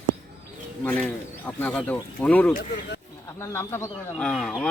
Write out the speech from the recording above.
মানে আপনার কাছে অনুরোধ। আপনার নামটা প্রথমে জানান। আমার।